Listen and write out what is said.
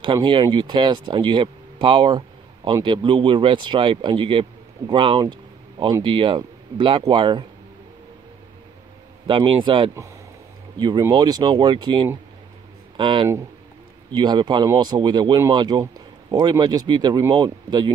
Come here and you test and you have power on the blue with red stripe and you get ground on the black wire. That means that your remote is not working and you have a problem also with the WiNModule, or it might just be the remote that you